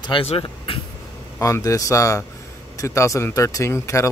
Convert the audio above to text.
Tizer on this 2013 Cadillac.